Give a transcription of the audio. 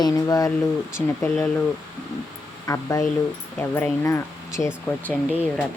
లేని వాళ్ళు, చిన్నపిల్లలు, అబ్బాయిలు ఎవరైనా చేసుకోవచ్చండి ఈ వ్రతం.